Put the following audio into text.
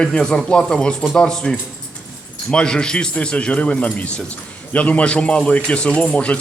Середня зарплата в господарстві майже 6 тисяч гривень на місяць. Я думаю, що мало яке село може.